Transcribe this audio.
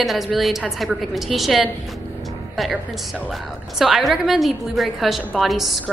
That has really intense hyperpigmentation. That airplane's so loud. So I would recommend the Blueberry Kush Body Scrub.